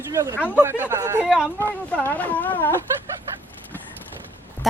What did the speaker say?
안 보여줘도 돼요. 안 보여줘도 알아.